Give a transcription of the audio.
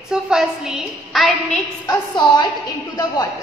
So firstly, I mix a salt into the water.